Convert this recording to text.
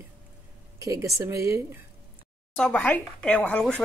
Keega sameeyey soo baxay, waxaa lagu shubay.